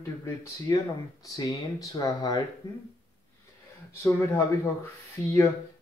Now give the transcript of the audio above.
Multiplizieren, um 10 zu erhalten. Somit habe ich auch 4